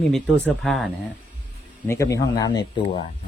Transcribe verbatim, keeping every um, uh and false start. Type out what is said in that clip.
มีมีตู้เสื้อผ้านะฮะ นี่ก็มีห้องน้ำในตัว